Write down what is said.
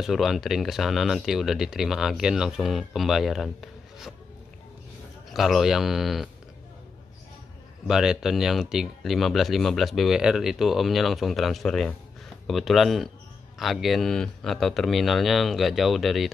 Suruh anterin ke sana, nanti udah diterima agen langsung pembayaran. Kalau yang Bareton yang 15 15 BWR itu omnya langsung transfer ya. Kebetulan agen atau terminalnya nggak jauh dari